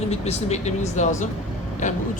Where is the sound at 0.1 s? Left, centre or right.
Centre.